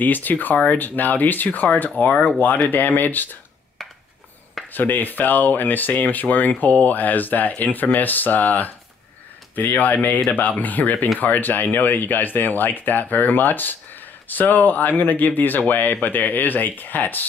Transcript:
These two cards. Now, these two cards are water damaged. So they fell in the same swimming pool as that infamous video I made about me ripping cards. And I know that you guys didn't like that very much. So I'm going to give these away, but there is a catch.